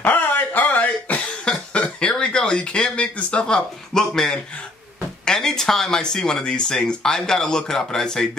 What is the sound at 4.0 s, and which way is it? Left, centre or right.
Speech, centre.